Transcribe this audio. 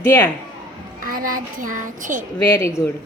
ધ્યાન. આરાધ્યા છે. Very good.